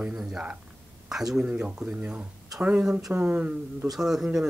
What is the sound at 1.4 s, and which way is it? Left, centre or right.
Speech, right.